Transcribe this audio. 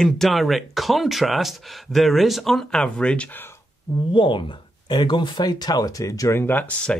In direct contrast, there is on average one airgun fatality during that same